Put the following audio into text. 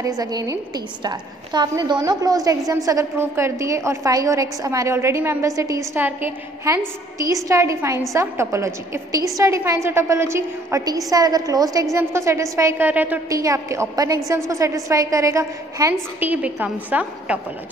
Is again in T star. तो आपने दोनों क्लोज्ड एक्सियम्स अगर प्रूव कर दिए और फाई और एक्स हमारे ऑलरेडी मेंबर्स थे टी स्टार के, hence T star defines a topology. If T star defines a topology और टी स्टार अगर क्लोज्ड एक्सियम्स को सेटिस्फाई कर रहा है तो टी आपके ओपन एक्सियम्स को सेटिस्फाई करेगा, hence T becomes a topology.